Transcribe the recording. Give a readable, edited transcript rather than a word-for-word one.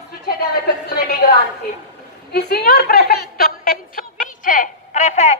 Succede alle persone migranti. Il signor prefetto e il suo vice prefetto.